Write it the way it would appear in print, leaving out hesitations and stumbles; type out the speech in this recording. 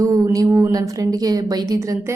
ನೀವು ನನ್ನ ಫ್ರೆಂಡ್ಗೆ ಬೈದಿದ್ರಂತೆ.